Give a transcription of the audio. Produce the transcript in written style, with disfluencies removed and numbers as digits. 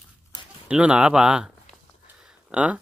일로 나와봐. 어?